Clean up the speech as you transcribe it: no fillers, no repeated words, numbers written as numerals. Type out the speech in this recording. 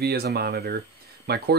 as a monitor. My cord